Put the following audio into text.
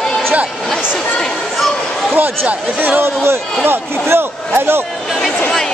Jack. Come on, Jack, you're doing all the work. Come on, keep it up. Head up.